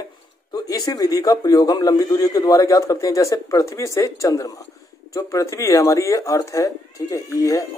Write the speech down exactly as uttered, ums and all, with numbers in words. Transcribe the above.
तो इस विधि का प्रयोग हम लंबी दूरियों के द्वारा ज्ञात करते हैं, जैसे पृथ्वी से चंद्रमा, जो पृथ्वी है हमारी ये अर्थ है, ठीक है, ये है।